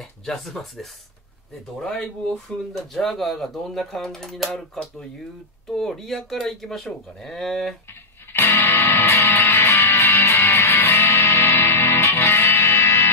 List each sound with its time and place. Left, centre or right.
0.2 s speech: centre
2.9 s speech: centre
5.8 s speech: centre
8.3 s music: left
11.5 s music: left
12.0 s music: left